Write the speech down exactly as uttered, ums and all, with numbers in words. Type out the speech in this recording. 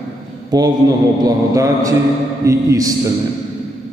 Повного благодаті і істини.